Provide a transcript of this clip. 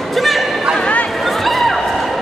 준비!